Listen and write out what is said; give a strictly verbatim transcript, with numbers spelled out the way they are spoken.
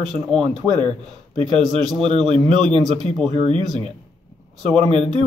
Person on Twitter because there's literally millions of people who are using it. So what I'm gonna do